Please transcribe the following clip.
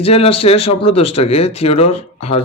Israel রাষ্ট্রের স্বপ্নদ্রষ্টাকে Theodore.